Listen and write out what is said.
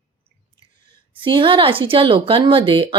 सिंह राशीच्या लोकांमध्ये.